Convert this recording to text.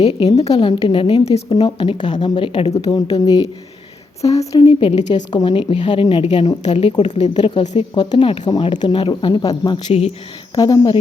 ఎందుకు అలాంటి నిర్ణయం తీసుకున్నావు అని కాదంబరి అడుగుతూ ఉంటుంది. సహస్రని పెళ్లి చేసుకోమని విహారిని అడిగాను. తల్లి కొడుకులు ఇద్దరు కలిసి కొత్త నాటకం ఆడుతున్నారు అని పద్మాక్షి కాదంబరి.